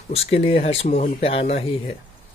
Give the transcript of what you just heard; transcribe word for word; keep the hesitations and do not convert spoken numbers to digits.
उसके लिए हर्ष मोहन पे आना ही है।